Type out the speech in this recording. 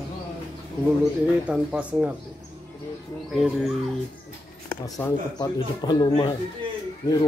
Kelulut ini tanpa sengat. Ini dipasang tepat di depan rumah. Ini.